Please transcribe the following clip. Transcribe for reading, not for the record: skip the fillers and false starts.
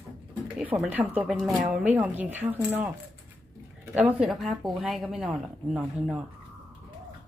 พี่ฝนมันทำตัวเป็นแมวไม่ยอมกินข้าวข้างนอก แล้วเมื่อคืนเอาผ้าปูให้ก็ไม่นอนหรอกนอนข้างนอก